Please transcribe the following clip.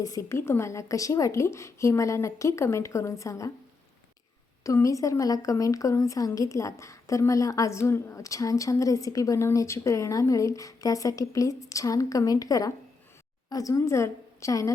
Recipe तुम्हाला कशी वाटली हे मला नक्की कमेंट करून सांगा. तुम्ही जर मला कमेंट करून सांगितलात तर मला अजून छान छान रेसिपी बनवण्याची प्रेरणा मिळेल. त्यासाठी प्लीज छान कमेंट करा. अजून जर चॅनल.